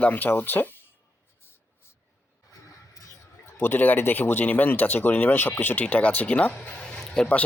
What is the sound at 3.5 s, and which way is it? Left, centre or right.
Speech, left.